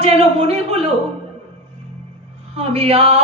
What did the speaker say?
যেন মনে হলো আমি।